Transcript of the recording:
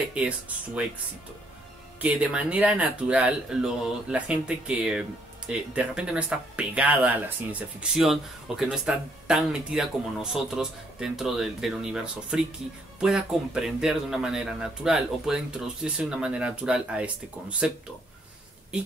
Es su éxito. Que de manera natural la gente que de repente no está pegada a la ciencia ficción o que no está tan metida como nosotros dentro del universo friki pueda comprender de una manera natural o pueda introducirse de una manera natural a este concepto. Y